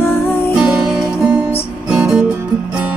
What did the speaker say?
My lips.